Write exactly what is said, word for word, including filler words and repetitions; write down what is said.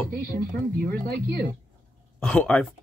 Station from viewers like you. Oh, I.